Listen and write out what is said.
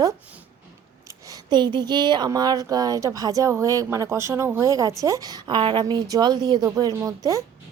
তো এইদিকে আমার এটা ভাজা হয়ে মানে কষানো হয়ে গেছে, আর আমি জল দিয়ে দেবো এর মধ্যে।